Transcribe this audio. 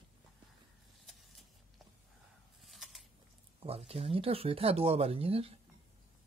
我的天，你这水太多了吧？你这。